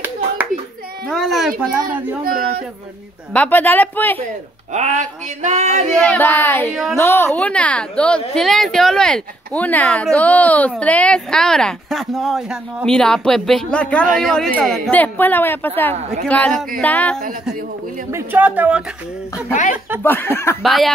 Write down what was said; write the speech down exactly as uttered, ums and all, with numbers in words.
No, la de palabras de hombre, gracias, bonita. Va, pues dale pues. Aquí nadie va a llorar. No, una, dos, silencio, Luel. Una, no, dos, tres, ahora. No, ya no. Mira, pues ve. La cara iba ahorita, la cara. Después la voy a pasar. Es que Canta. Bichote, boca. Vaya.